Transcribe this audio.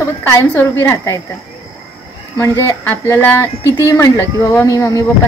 सोबत कायमस्वरूपी राहता येतं. म्हणजे आपल्याला कितीही म्हटलं की बाबा मी मम्मी पप्पा.